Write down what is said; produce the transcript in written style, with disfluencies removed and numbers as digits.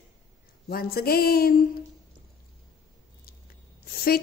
Once again. Fit.